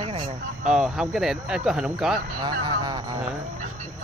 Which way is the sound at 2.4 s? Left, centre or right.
Centre.